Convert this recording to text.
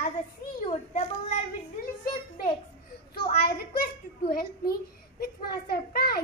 As I see your table with delicious bakes, so I request you to help me with my surprise.